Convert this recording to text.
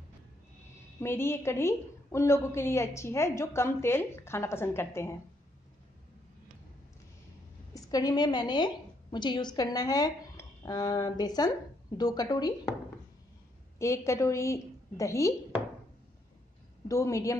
मेरी ये कढ़ी उन लोगों के लिए अच्छी है जो कम तेल खाना पसंद करते हैं। इस कढ़ी में मुझे यूज़ करना है बेसन 2 कटोरी, 1 कटोरी दही, 2 मीडियम।